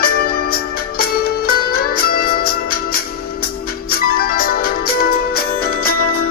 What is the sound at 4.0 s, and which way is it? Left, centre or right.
Music, left.